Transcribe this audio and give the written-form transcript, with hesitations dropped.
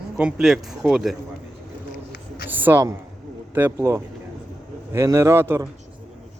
В комплект входить сам теплогенератор.